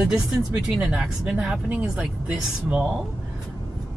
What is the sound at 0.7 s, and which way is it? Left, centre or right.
Speech, centre.